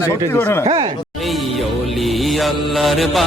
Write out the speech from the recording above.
হ্যাঁ। এই অলি আল্লাহর।